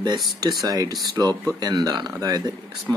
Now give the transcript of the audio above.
Best side slope എന്താണ്? അതായത്.